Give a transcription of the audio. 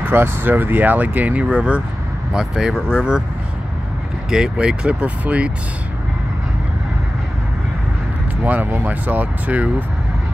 Crosses over the Allegheny River, my favorite river, the Gateway Clipper Fleet. It's one of them. I saw two.